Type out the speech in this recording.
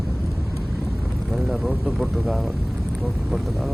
நல்ல ரோட்டு போட்டிருக்காங்க.